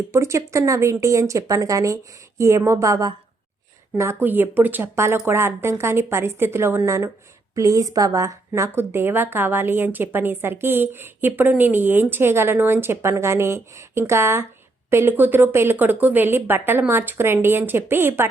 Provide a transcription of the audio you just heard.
ఇప్పుడు చెప్తున్నావేంటి అని చెప్పాను. కానీ ఏమో బావా, నాకు ఎప్పుడు చెప్పాలో కూడా అర్థం కాని పరిస్థితిలో ఉన్నాను. ప్లీజ్ బావా, నాకు దేవా కావాలి అని చెప్పనేసరికి ఇప్పుడు నేను ఏం చేయగలను అని చెప్పాను. కానీ ఇంకా పెళ్లి కూతురు పెళ్లి కొడుకు వెళ్ళి బట్టలు మార్చుకురండి అని చెప్పి.